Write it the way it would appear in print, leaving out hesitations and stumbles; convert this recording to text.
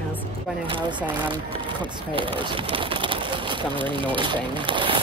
I know how I was saying I'm constipated. Just done a really naughty thing.